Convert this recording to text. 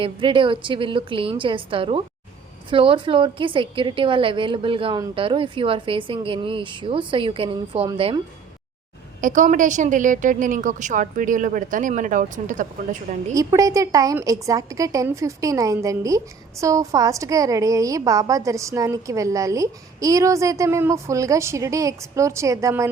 Everyday వచ్చి వీళ్ళు clean చేస్తారు. ఫ్లోర్ ఫ్లోర్కి సెక్యూరిటీ వాళ్ళు అవైలబుల్గా ఉంటారు. If you are facing any issues, so you can inform them. Accommodation related నేను ఇంకొక షార్ట్ వీడియోలో పెడతాను. ఏమైనా డౌట్స్ ఉంటే తప్పకుండా చూడండి. ఇప్పుడైతే టైం ఎగ్జాక్ట్గా 10:15 అయిందండి. సో ఫాస్ట్గా రెడీ అయ్యి బాబా దర్శనానికి వెళ్ళాలి. ఈ రోజైతే మేము ఫుల్గా షిరిడి ఎక్స్ప్లోర్ చేద్దామని.